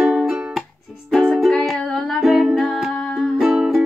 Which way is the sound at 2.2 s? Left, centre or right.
Centre.